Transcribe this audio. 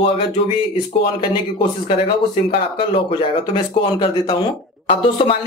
अगर जो भी इसको ऑन करने की कोशिश करेगा वो सिम कार्ड आपका लॉक हो जाएगा। तो मैं इसको ऑन कर देता हूँ। अब दोस्तों मान